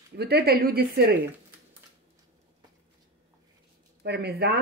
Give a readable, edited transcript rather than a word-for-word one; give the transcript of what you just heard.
И вот это, люди, сыры. Пармезан.